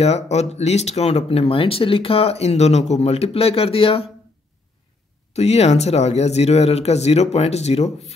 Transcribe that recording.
और least count अपने mind से लिखा, इन दोनों को मल्टीप्लाई कर दिया, तो ये आंसर आ गया ज़ीरो एरर का 0.04।